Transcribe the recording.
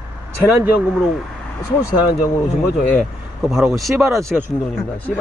재난지원금으로 서울시 재난지원금으로 준 거죠. 예. 그거 바로 그 씨발 아저씨가 준 돈입니다. 씨발.